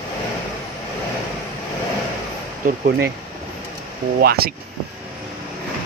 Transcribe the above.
Turbone wasik.